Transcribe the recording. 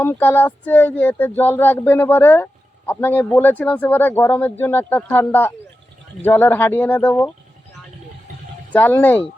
গরমকাল আসছে, এই যে এতে জল রাখবেন। এবারে আপনাকে বলেছিলাম সেবারে গরমের জন্য একটা ঠান্ডা জলের হাঁড়ি এনে দেবো। চাল নেই।